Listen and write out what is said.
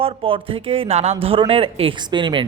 পর থেকেই নানান ধরনের এক্সপেরিমেন্ট।